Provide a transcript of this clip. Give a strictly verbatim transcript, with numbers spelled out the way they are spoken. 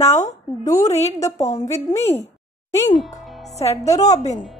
Now do read the poem with me. Think, said the robin.